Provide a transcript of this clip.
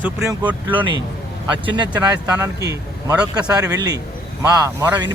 సుప్రీంకోర్టులోని అత్యున్నత న్యాయస్థానానికి మరొక్కసారి వెళ్ళి మా మొర.